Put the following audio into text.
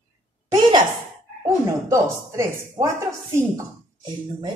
Peras. 1, 2, 3, 4, 5. El número